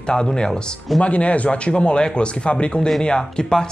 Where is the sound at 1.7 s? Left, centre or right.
Left.